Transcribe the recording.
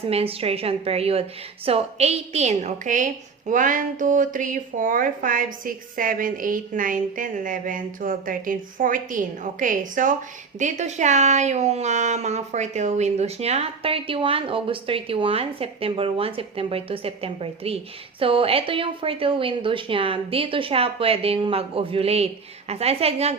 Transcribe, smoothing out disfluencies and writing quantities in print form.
Menstruation period. So, 18, okay? 1, 2, 3, 4, 5, 6, 7, 8, 9, 10, 11, 12, 13, 14. Okay, so, dito siya yung mga fertile windows niya. 31, August 31, September 1, September 2, September 3. So, ito yung fertile windows niya. Dito siya pwedeng mag-ovulate. As I said nga,